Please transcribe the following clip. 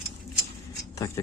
Так.